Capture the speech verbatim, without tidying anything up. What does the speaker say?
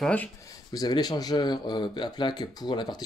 Vous avez l'échangeur euh, à plaque pour la partie.